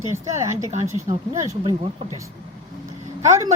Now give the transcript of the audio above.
చేస్తే అది anti constitution అవుతుంది, అది సుప్రీంకోర్టు కొట్టేస్తుంది. కాబట్టి.